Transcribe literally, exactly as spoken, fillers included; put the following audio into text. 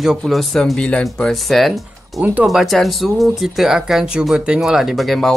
tujuh puluh sembilan peratus. Untuk bacaan suhu, kita akan cuba tengoklah di bahagian bawah.